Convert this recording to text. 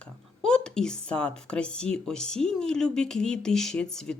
От і сад в красі осінній любі квіти ще цвітуть.